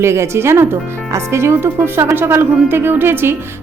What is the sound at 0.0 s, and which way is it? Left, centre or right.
Speech, right.